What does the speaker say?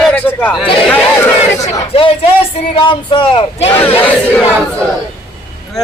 Jai Jai Shriram sir.